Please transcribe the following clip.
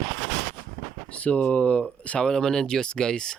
So, sa awa naman ng Diyos guys.